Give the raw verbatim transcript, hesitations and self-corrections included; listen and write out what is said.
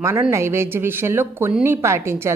మనం నైవేద్య విషయంలో కొన్ని పాటించాలి.